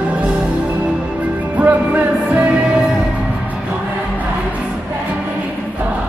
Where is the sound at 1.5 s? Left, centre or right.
Right.